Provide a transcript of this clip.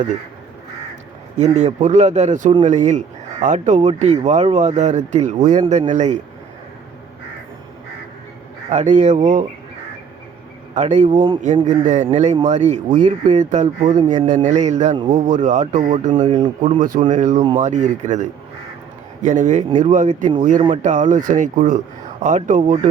இன்றைய பொருளாதார சூழ்நிலையில் ஆட்டோ ஓட்டி வாழ்வாதாரத்தில் உயர்ந்த நிலை அடைவோம் என்கின்ற நிலை மாறி உயிர் பிழைத்தால் போதும் என்ற நிலையில்தான் ஒவ்வொரு ஆட்டோ ஓட்டுநர்களின் குடும்ப சூழ்நிலையிலும் மாறியிருக்கிறது. எனவே நிர்வாகத்தின் உயர்மட்ட ஆலோசனை குழு ஆட்டோ ஓட்டுநர்.